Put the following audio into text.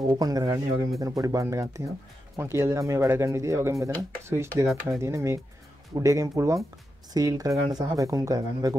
Open කරගන්න. ඒ වගේම මෙතන පොඩි බටන් එකක් තියෙනවා. මම කියලා දෙන්නම් මේ වැඩ කරන විදිය. ඒ වගේම මෙතන ස්විච් දෙකක් තමයි තියෙන්නේ. මේ උඩ එකෙන් පුළුවන් සීල් කරගන්න සහ වැකුම් කරගන්න. වැකුම්.